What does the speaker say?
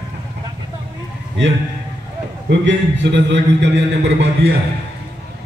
Ya. Oke, saudara-saudaraku sekalian yang berbahagia.